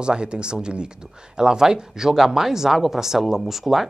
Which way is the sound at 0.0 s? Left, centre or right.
Right.